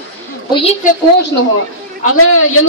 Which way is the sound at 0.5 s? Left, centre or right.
Left.